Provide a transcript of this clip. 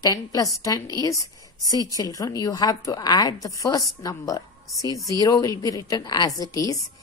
10 plus 10 is, see children, you have to add the first number. See, 0 will be written as it is.